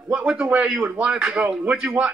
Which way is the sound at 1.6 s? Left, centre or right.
Right.